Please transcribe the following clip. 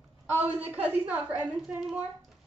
Oh, is it because he's not for Edmonton anymore?